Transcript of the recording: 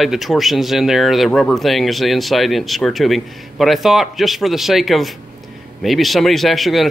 The Torxen's in there, the rubber things, the inside in square tubing. But I thought, just for the sake of maybe somebody's actually going to